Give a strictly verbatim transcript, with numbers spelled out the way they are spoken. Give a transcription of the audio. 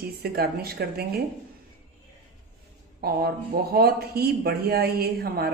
चीज़ से गार्निश कर देंगे और बहुत ही बढ़िया ये हमारा।